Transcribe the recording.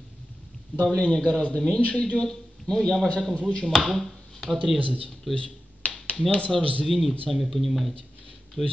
Давление гораздо меньше идет, но я во всяком случае могу отрезать. То есть мясо аж звенит, сами понимаете. То есть